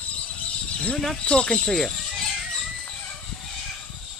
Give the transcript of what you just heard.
You're not talking to you.